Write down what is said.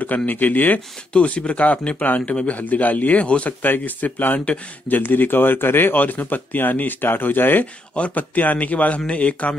करने के लिए। तो उसी प्रकार अपने प्लांट में भी हल्दी डालिए, हो सकता है कि इससे प्लांट जल्दी रिकवर करे और इसमें पत्ती आनी स्टार्ट हो जाए। और पत्ती आने के बाद हमने एक काम